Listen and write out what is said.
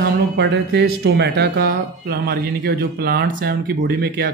हम लोग पढ़ रहे थे स्टोमेटा का, हमारी यानी कि जो प्लांट्स हैं उनकी बॉडी में क्या